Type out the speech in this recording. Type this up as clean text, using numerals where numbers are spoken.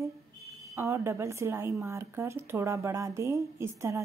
और डबल सिलाई मारकर थोड़ा बढ़ा दे इस तरह।